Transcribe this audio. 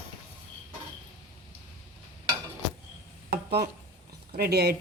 അപ്പം റെഡിയായി.